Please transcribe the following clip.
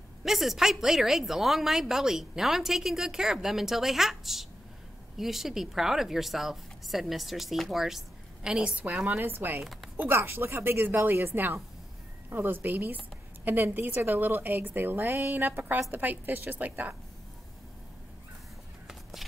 Mrs. Pipe laid her eggs along my belly. Now I'm taking good care of them until they hatch. You should be proud of yourself, said Mr. Seahorse, and he swam on his way. Oh gosh, look how big his belly is now. All those babies. And then these are the little eggs they laying up across the pipefish just like that.